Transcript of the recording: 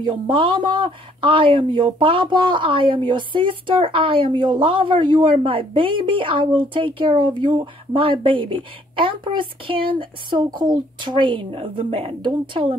Your mama, I am your papa, I am your sister, I am your lover, you are my baby, I will take care of you, my baby. Empress can so-called train the man. Don't tell a